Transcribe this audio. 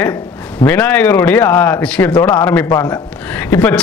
விநாயகருடைய விஷயத்தோட ஆரம்பிப்பாங்க. இப்போ.